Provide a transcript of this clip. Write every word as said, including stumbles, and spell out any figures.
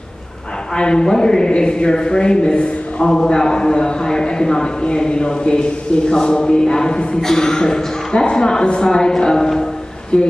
I, I'm wondering if your frame is all about the higher economic end, you know, gay, gay couple, gay advocacy thing, because that's not the side of gay.